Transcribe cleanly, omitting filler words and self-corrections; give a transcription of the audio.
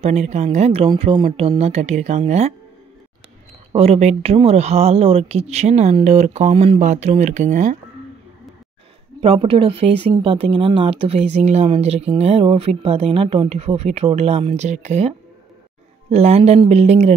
பண்ணியிருக்காங்க. Ground floor மட்டும்தான் கட்டியிருக்காங்க. ஒரு பெட்ரூம், ஒரு ஹால், ஒரு கிச்சன் அண்ட் ஒரு காமன் பாத்ரூம் இருக்குங்க. ப்ராப்பர்ட்டியோட ஃபேஸிங் பார்த்தீங்கன்னா நார்த்து ஃபேஸிங்கில் அமைஞ்சிருக்குங்க. ரோட் ஃபீட் பார்த்தீங்கன்னா 24 ஃபீட் ரோடில் அமைஞ்சிருக்கு. Land and building.